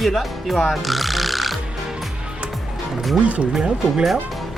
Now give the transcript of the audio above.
ยืนแล้วพี่วาน โอ้ยสูงแล้วสูงแล้ว